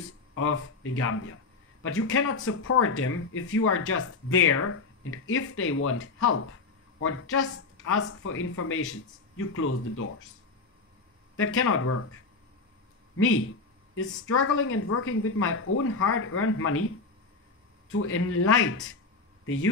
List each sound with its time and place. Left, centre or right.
0.3 s speech: left
11.3 s speech: left
14.3 s speech: left
17.9 s speech: left